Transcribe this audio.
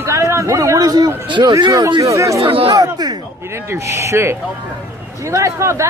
What is he? Chill, chill, chill. Nothing. He didn't do shit. You guys call back.